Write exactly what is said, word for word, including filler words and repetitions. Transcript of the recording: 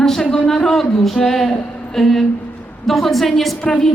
Naszego narodu, że y, dochodzenie sprawiedliwości.